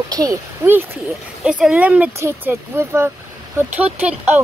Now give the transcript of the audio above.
Okay, Reefy is eliminated with a total of